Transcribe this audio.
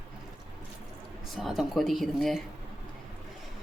சாதம் கொதிக்குதுங்க.